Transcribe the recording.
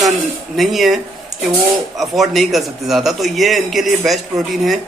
नहीं है कि वो अफोर्ड नहीं कर सकते ज़्यादा, तो ये इनके लिए बेस्ट प्रोटीन है।